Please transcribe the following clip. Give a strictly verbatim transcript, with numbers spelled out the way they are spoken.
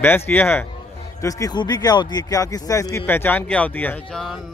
Best ये है। तो इसकी खूबी क्या होती है, क्या किस तरह इसकी पहचान क्या होती है? पहचान।